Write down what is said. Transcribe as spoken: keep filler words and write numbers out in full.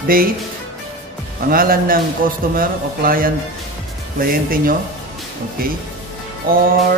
Date, pangalan ng customer o client, kliyente nyo, okay? Or